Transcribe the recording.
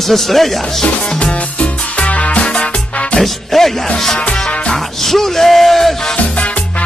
Estrellas. Estrellas azules.